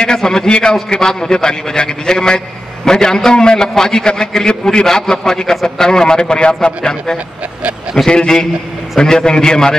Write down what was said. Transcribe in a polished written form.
समझिएगा, उसके बाद मुझे ताली बजा के दीजिएगा। मैं जानता हूं, मैं लफ्फाजी करने के लिए पूरी रात लफ्फाजी कर सकता हूं। हमारे परिवार साहब जानते हैं, सुशील जी, संजय सिंह जी हमारे।